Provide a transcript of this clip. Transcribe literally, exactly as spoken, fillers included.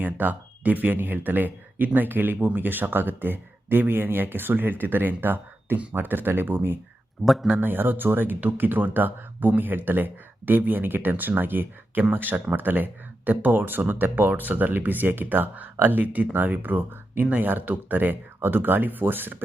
ಅಂತ ದೇವಯಾನಿ ಹೇಳ್ತಾಳೆ. ಇದನ್ನ ಕೇಳಿ ಭೂಮಿಗೆ ಶಾಕ್ ಆಗುತ್ತೆ. ದೇವಯಾನಿ ಯಾಕೆ ಸುಳ್ಳು ಹೇಳ್ತಿದ್ದಾರೆ ಅಂತ ಥಿಂಕ್ ಮಾಡ್ತಿರ್ತಾಳೆ ಭೂಮಿ. ಬಟ್ ನನ್ನ ಯಾರೋ ಜೋರಾಗಿ ದೂಕಿದ್ರು ಅಂತ ಭೂಮಿ ಹೇಳ್ತಾಳೆ. ದೇವಿಯಾನಿಗೆ ಟೆನ್ಷನ್ ಆಗಿ ಕೆಮ್ಮಕ್ಕೆ ಸ್ಟಾರ್ಟ್ ಮಾಡ್ತಾಳೆ. ತೆಪ್ಪ ಓಡಿಸೋನು ತೆಪ್ಪ ಓಡಿಸೋದ್ರಲ್ಲಿ ಬ್ಯುಸಿಯಾಗಿದ್ದ. ಅಲ್ಲಿದ್ದಿದ್ದು ನಾವಿಬ್ಬರು, ನಿನ್ನ ಯಾರು ತೂಗ್ತಾರೆ, ಅದು ಗಾಳಿ ಫೋರ್ಸ್ ಇರಬೇಕು.